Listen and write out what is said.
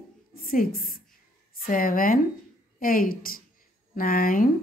6 7 8 9.